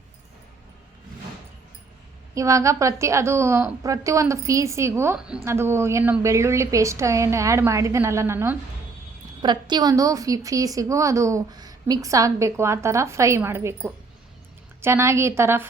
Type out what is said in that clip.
ಇವಾಗ ಪ್ರತಿಯೊಂದು ಪೀಸಿಗೂ ಅದು ಏನು ಬೆಳ್ಳುಳ್ಳಿ ಪೇಸ್ಟ್ ಏನು ಆ್ಯಡ್ ಮಾಡಿದ್ದೀನಲ್ಲ ನಾನು, ಪ್ರತಿಯೊಂದು ಪೀಸಿಗೂ ಅದು ಮಿಕ್ಸ್ ಆಗಬೇಕು. ಆ ಥರ ಫ್ರೈ ಮಾಡಬೇಕು ಚೆನ್ನಾಗಿ ಈ ಥರ.